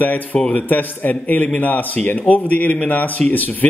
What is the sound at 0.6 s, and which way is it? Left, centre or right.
A man's voice, left.